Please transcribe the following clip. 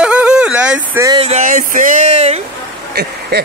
Nice save, nice save.